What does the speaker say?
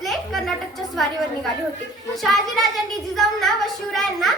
कर्नाटकच्या स्वारीवर निघाले होते. शहाजीराजांनी जिजाऊंना व शिवरायांना.